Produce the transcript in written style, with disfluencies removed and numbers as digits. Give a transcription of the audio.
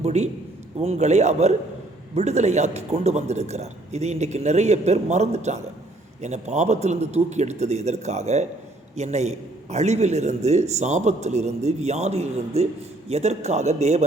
உங்களை அவர் விடுதலையாக்கி கொண்டு வந்திருக்கிறார். இது இன்றைக்கு நிறைய பேர் மறந்துட்டாங்க. என்னை பாவத்திலிருந்து தூக்கி எடுத்தது எதற்காக? என்னை அழிவிலிருந்து, சாபத்திலிருந்து, வியாதியிலிருந்து எதற்காக தேவன்